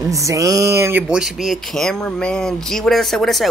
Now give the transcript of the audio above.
Damn, your boy should be a cameraman. Gee, what did I say? What did I say?